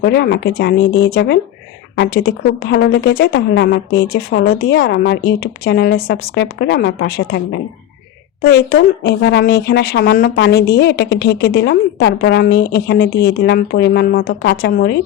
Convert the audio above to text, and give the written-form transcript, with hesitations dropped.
করে আমাকে জানিয়ে দিয়ে যাবেন। আর যদি খুব ভালো লেগে যায় তাহলে আমার পেজে ফলো দিয়ে আর আমার ইউটিউব চ্যানেলে সাবস্ক্রাইব করে আমার পাশে থাকবেন। তো এই তো এবার আমি এখানে সামান্য পানি দিয়ে এটাকে ঢেকে দিলাম। তারপর আমি এখানে দিয়ে দিলাম পরিমাণ মতো কাঁচামরিচ।